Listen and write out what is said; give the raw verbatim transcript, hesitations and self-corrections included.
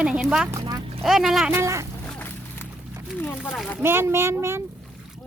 น่ะเห็นบ่ เออนั่นละนั่นละ แม่นบ่ล่ะ แมนแมนแมน.